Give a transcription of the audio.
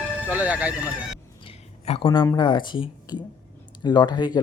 চলো দেখাই তোমাদের। এখন আমরা আছি কি লটারি।